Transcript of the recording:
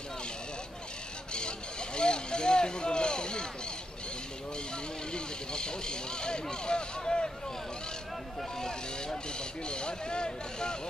La verdad. Ahí yo no tengo el contacto con Milton. Por ejemplo, yo el mismo link que te pasa a vos, lo paso a Milton. O sea, bueno, Milton si lo quiere ver antes del partido, lo ve antes, lo ve cuando.